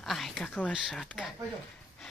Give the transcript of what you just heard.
Ай, как лошадка.